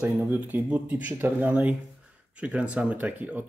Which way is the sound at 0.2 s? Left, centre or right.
Right.